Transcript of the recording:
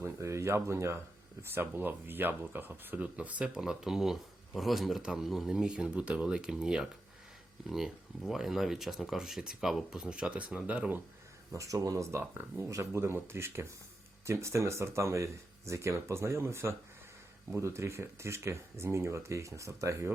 Яблуня вся була в яблуках абсолютно всипана, тому розмір там, ну, не міг він бути великим ніяк. Ні. Буває навіть, чесно кажучи, цікаво познущатися над деревом, на що воно здатне. Ну, вже будемо трішки з тими сортами, з якими познайомився, буду трішки змінювати їхню стратегію.